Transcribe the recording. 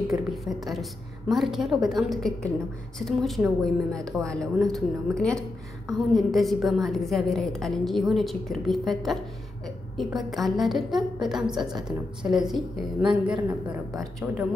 ችግር ቢፈጠርስ? ማርክ ያለው በጣም ትክክል ነው። ስትሞች ነው ወይ የምመጣው አለ። እውነቱን ነው። ምክንያቱም አሁን እንደዚህ በመሀል እግዚአብሔር አይጣል እንጂ የሆነ ችግር ቢፈጠር በቃ አለ አይደለ፣ በጣም ጸጸት ነው። ስለዚህ መንገር ነበረባቸው ደግሞ።